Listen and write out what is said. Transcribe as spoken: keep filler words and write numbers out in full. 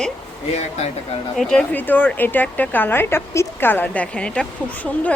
এই একটা একটা কালার। এটার ভিতর এটা একটা কালার, এটা পিত কালার দেখেন, এটা খুব সুন্দর।